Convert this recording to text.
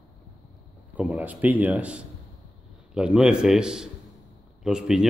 Como las piñas, las nueces, los piñones.